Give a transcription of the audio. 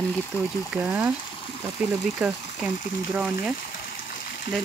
Gitu juga, tapi lebih ke camping ground ya. Dan